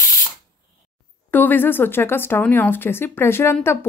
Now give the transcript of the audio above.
2 whistles వచ్చాక స్టవ్ని of చేసి ప్రెషర్ అంతా